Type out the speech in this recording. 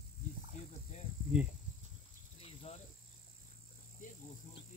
De cedo até 3 horas pegou. Se não.